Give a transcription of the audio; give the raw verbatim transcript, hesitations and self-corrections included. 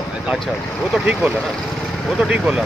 अच्छा अच्छा, वो तो ठीक बोला ना, वो तो ठीक बोला।